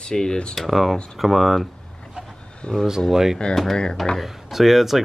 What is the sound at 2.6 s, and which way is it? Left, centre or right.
Speech, centre.